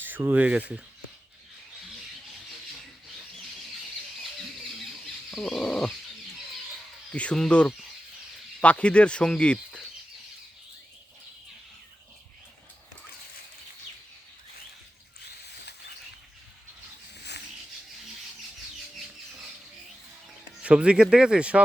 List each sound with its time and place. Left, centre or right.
0.0 s speech: right
5.3 s a sound: centre
7.1 s speech: centre
20.6 s speech: centre